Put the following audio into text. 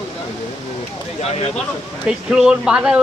គេចខ្លួនបាត់ហើយ។